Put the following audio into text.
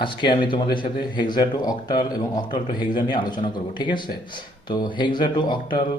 আজকে আমি তোমাদের সাথে হেক্সা টু অক্টাল এবং অক্টাল টু হেক্সা নিয়ে আলোচনা করব, ঠিক আছে? তো হেক্সা টু অক্টাল